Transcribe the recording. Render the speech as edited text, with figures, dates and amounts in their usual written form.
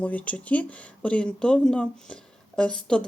Відчутті орієнтовно.